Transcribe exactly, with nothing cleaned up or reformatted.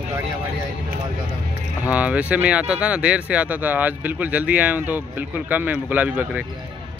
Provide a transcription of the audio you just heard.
गाड़ियाँ वाड़ियाँ आएंगी फिर माल ज़्यादा हो जाएगा। हाँ वैसे मैं आता था ना, देर से आता था, आज बिल्कुल जल्दी आया हूँ तो बिल्कुल कम है गुलाबी बकरे।